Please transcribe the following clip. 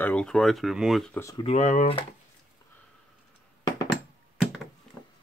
I will try to remove it with a screwdriver.